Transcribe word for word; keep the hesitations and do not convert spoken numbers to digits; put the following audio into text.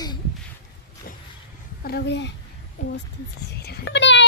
और रुक जाए।